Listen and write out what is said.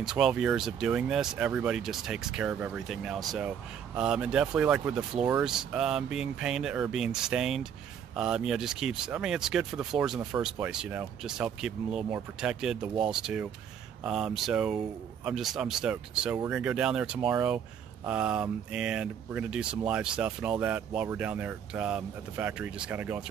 12 years of doing this, everybody just takes care of everything now. So, and definitely like with the floors being painted or being stained, just keeps, I mean, it's good for the floors in the first place, just help keep them a little more protected, the walls too. So I'm stoked. So we're going to go down there tomorrow, and we're going to do some live stuff and all that while we're down there at the factory, just kind of going through.